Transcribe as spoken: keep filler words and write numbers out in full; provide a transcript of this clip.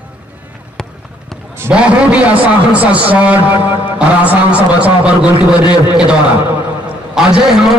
बहुत ही आसान सा शॉट और आसान सा बचाव पर गोलकीपर के द्वारा अजय हेम्ब्रम।